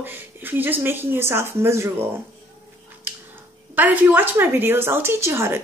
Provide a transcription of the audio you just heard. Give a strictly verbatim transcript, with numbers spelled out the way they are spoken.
If you're just making yourself miserable. But if you watch my videos, I'll teach you how to.